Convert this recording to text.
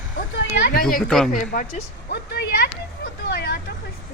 Ото я, Глянь, як Гіпопотами. дихає, бачиш? Ото я під водою, а то.